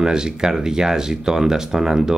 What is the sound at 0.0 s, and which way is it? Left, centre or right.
Speech, centre.